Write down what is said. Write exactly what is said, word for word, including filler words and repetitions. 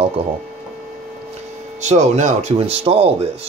Alcohol. So now to install this.